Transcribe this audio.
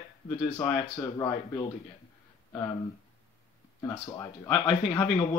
the desire to write build again. And that's what I do. I think having a